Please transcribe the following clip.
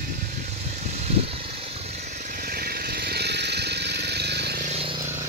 (no speech)